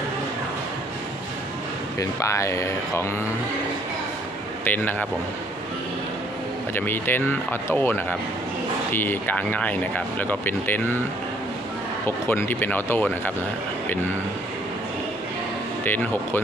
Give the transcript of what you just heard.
เป็นป้ายของ เต็นท์นะครับผม ก็จะมีเต็นท์ออโต้นะครับ ที่กางง่ายนะครับ แล้วก็เป็นเต็นท์6คนที่เป็นออโต้นะครับนะเป็น เต็นท์6คน